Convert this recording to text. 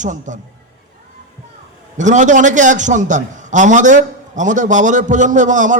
সন্তান, এখানে হয়তো অনেকে এক সন্তান। আমাদের বাবাদের প্রজন্ম এবং আমার।